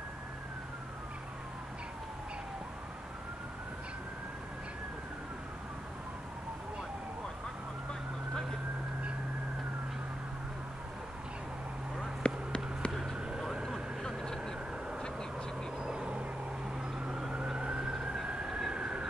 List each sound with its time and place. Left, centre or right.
12.2 s a sound: left
13.4 s vehicle: centre
14.0 s vehicle: centre
15.8 s vehicle: centre
17.3 s emergency vehicle: right
17.9 s emergency vehicle: centre
18.3 s vehicle: centre
18.7 s train: centre